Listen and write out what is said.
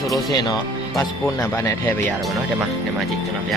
ဆိုလို့ရှိရင်တော့ passport number နဲ့ထည့်ပေးရတယ်ပေါ့နော်ဒီမှာကြည့်ကျွန်တော်ပြ။